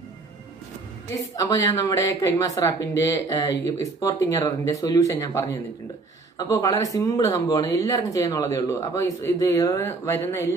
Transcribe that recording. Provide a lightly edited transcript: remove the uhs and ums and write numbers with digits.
അപ്പോൾ ഞാൻ നമ്മുടെ കൈൻമാസ്റ്റർ ആപ്പിന്റെ എക്സ്പോർട്ടിംഗ് എററിന്റെ സൊല്യൂഷൻ ഞാൻ പറഞ്ഞു തന്നിട്ടുണ്ട്. അപ്പോൾ വളരെ സിമ്പിൾ സംഭവമാണ്, എല്ലാവർക്കും ചെയ്യാന്നുള്ളതേ ഉള്ളൂ. അപ്പോൾ ഇത് എറർ വരുന്ന